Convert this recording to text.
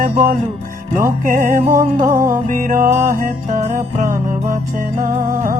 বলুক লোকে মন্দ, বিরহে তার প্রাণ বাঁচে না।